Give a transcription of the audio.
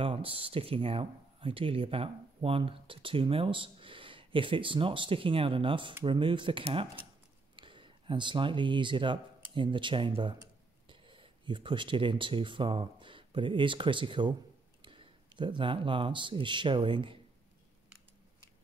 Lance sticking out, ideally about 1 to 2 mils. If it's not sticking out enough, remove the cap and slightly ease it up in the chamber. You've pushed it in too far, but it is critical that that lance is showing.